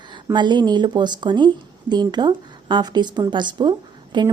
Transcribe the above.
మళ్ళీ నీళ్లు పోసుకొని దీంట్లో half tea spoon పసుపు, 2